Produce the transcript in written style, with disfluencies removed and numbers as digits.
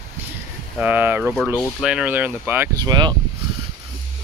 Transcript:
Rubber load liner there in the back as well.